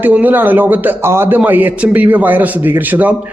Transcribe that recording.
2001-ലാണ് ലോകത്ത് ആദ്യമായി HMPV virus സ്ഥിരീകരിച്ചത്.